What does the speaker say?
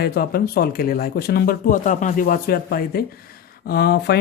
आहे तो आपण सॉल्व्ह केलेला आहे. क्वेश्चन नंबर 2 आता आपण आधी वाचूयात. पहा इथे. फाइंड.